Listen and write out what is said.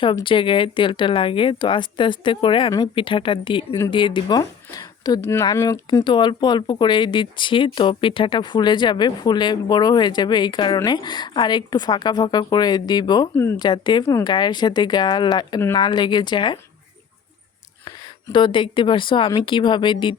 সব জায়গায় তেলটা লাগে। তো আস্তে আস্তে করে আমি পিঠাটা দিয়ে দিব। তো আমিও কিন্তু অল্প অল্প করেই দিচ্ছি। তো পিঠাটা ফুলে যাবে, ফুলে বড় হয়ে যাবে এই কারণে। আর একটু ফাঁকা ফাঁকা করে দিব যাতে গায়ের সাথে গা না লেগে যায়। তো দেখতে পারছো আমি কিভাবে।